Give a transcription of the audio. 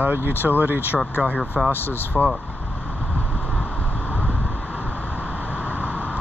That utility truck got here fast as fuck.